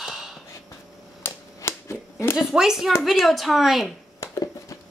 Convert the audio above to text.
You're just wasting our video time.